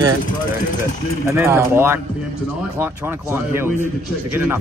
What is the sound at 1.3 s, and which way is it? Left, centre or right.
A man's voice, centre.